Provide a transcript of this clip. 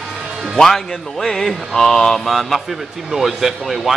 Wang and Lei. Oh man, my favourite team though is definitely Wang.